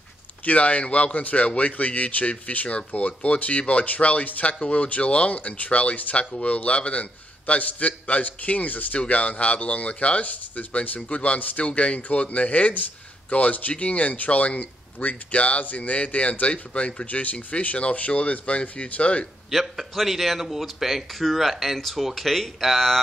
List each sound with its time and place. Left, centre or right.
0.5 s a man's voice: left
19.5 s speech: centre